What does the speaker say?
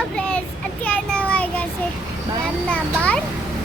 Friends, અત્યારના વાગ્યા છે રાતના 12.